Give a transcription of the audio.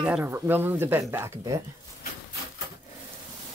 That over. We'll move the bed back a bit.